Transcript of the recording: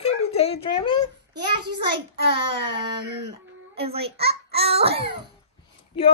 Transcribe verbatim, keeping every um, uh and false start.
Can't be daydreaming. Yeah, she's like, um, I was like, uh-oh. You